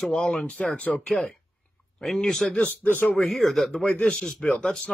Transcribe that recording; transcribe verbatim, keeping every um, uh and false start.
A wall and it's there, it's okay. And you say this, this over here, that the way this is built, that's not.